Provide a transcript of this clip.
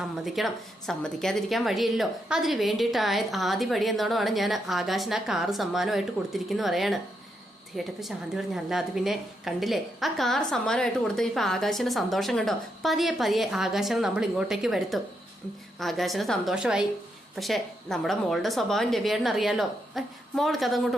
സമ്മതിക്കണം, സമ്മതിക്കാതിരിക്കാൻ വഴിയില്ലോ. അതിന് വേണ്ടിയിട്ടായ ആദ്യ പടി എന്നോണമാണ് ഞാൻ ആകാശിന് ആ കാറ് സമ്മാനമായിട്ട് കൊടുത്തിരിക്കുന്നു പറയാണ്. കേട്ടപ്പോൾ ശാന്തി പറഞ്ഞു, അല്ല അത് പിന്നെ കണ്ടില്ലേ ആ കാർ സമ്മാനമായിട്ട് കൊടുത്ത് ഇപ്പൊ ആകാശിന് സന്തോഷം കണ്ടോ, പതിയെ പതിയെ ആകാശനെ നമ്മൾ ഇങ്ങോട്ടേക്ക് വരുത്തും. ആകാശിന് സന്തോഷമായി. പക്ഷെ നമ്മുടെ മോളുടെ സ്വഭാവം രവിയേട്ടൻ അറിയാലോ, മോൾക്ക് അതങ്ങോട്ട്.